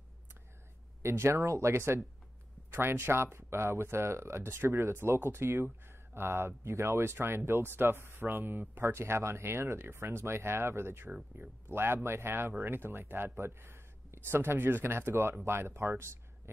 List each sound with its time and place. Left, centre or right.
1.0 s speech: right
8.8 s speech: right